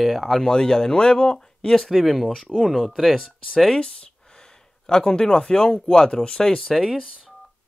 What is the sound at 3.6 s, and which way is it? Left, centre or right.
Speech, left.